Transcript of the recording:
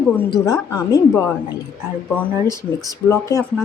বন্ধুরা, আমি বর্ণালী আর বর্ণালীস মিক্স ব্লকে আপনাদের।